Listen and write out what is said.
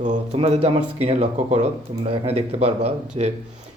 তো তোমরা যদি আমার স্ক্রিনে লক্ষ্য করো, তোমরা এখানে দেখতে পারবা যে